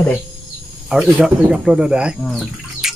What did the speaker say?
De. Aru upload dai.